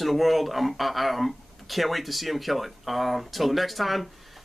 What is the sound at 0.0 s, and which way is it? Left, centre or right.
Speech, centre.